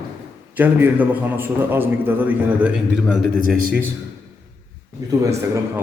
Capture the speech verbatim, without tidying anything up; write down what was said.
Gəlib yerində baxandan sonra az miqdarda da yenə də endirim əldə edəcəksiniz. YouTube və Instagram kanalı.